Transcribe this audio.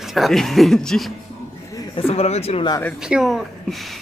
E G. Adesso volava il cellulare. Più.